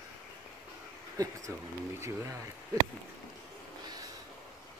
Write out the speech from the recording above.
Het is allemaal een beetje raar.